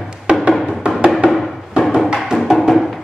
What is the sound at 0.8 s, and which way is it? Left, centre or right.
Music, right.